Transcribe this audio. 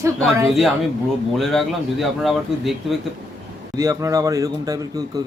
না, যদি আমি বলে রাখলাম, যদি আপনারা আবার কেউ দেখতে দেখতে, যদি আপনারা আবার এরকম টাইপের কেউ।